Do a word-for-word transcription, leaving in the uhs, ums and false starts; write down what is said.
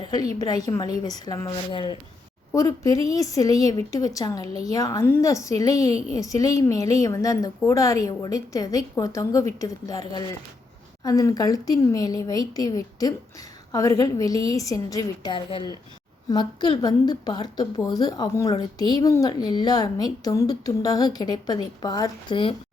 இப்ராஹிம் அலைஹிஸ்ஸலாம் அவர்கள். ஒரு பெரிய சிலையை விட்டு வச்சாங்க இல்லையா, அந்த சிலையை சிலை மேலேயே வந்து அந்த கோடாரியை உடைத்ததை தொங்க விட்டு இருந்தார்கள். அதன் கழுத்தின் மேலே வைத்துவிட்டு அவர்கள் வெளியே சென்று விட்டார்கள். மக்கள் வந்து பார்த்தபோது அவங்களோட தெய்வங்கள் எல்லாமே துண்டு துண்டாக கிடப்பதை பார்த்து.